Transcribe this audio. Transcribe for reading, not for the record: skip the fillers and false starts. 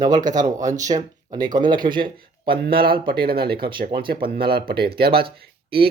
નવલકથાનો અંશ છે અને કોને લખ્યો છે? પન્નાલાલ પટેલ એના લેખક છે. કોણ છે? પન્નાલાલ પટેલ. ત્યારબાદ.